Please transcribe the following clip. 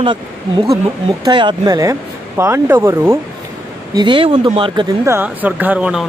ಮುಕ್ತಾಯ ಆದಮೇಲೆ ಪಾಂಡವರು ಇದೇ ಒಂದು ಮಾರ್ಗದಿಂದ ಸ್ವರ್ಗಾರೋಹಣವನ್ನು.